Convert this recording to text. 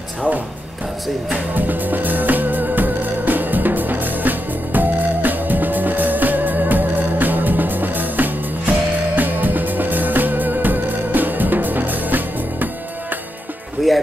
Sawa, kazi. We have.